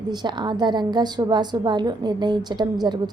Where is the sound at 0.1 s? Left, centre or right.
Centre.